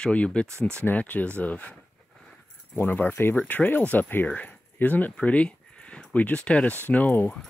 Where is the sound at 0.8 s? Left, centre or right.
Left.